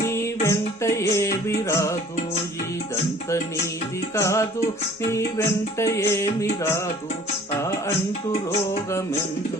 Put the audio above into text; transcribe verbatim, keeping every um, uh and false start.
నీ వెంట ఏమి రాదు. ఇదంత నీది కాదు, నీ వెంట ఏమి రాదు. ఆ అంటు రోగమెందుకు?